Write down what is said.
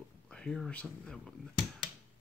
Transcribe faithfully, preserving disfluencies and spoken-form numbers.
here or something.